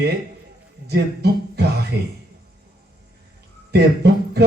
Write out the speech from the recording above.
जे दुःख आहे ते दुःख.